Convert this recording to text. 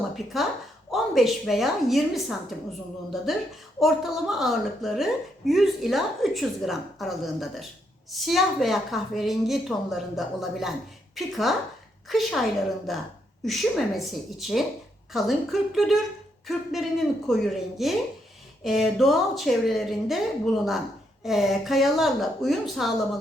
Pika 15 veya 20 santim uzunluğundadır. Ortalama ağırlıkları 100 ila 300 gram aralığındadır. Siyah veya kahverengi tonlarında olabilen pika kış aylarında üşümemesi için kalın kürklüdür. Kürklerinin koyu rengi doğal çevrelerinde bulunan kayalarla uyum sağlamaları.